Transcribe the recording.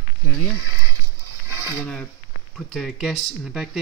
Down here, you're going to put the gas in the back there.